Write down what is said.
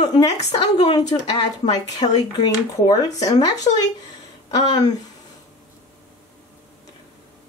Next, I'm going to add my Kelly Green cords, and I'm actually